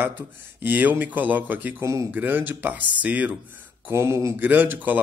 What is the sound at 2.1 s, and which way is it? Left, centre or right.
Speech, right.